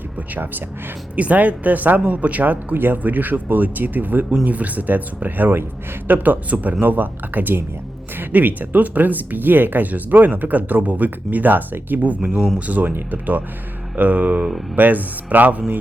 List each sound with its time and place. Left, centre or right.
1.1 s speech: right
4.4 s speech: right
12.0 s speech: right